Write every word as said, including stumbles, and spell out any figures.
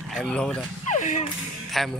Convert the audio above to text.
ថែមរហូតថែម។